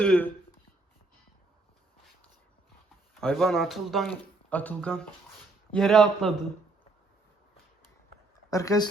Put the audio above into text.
Hayvan atılgan yere atladı. Arkadaşlar.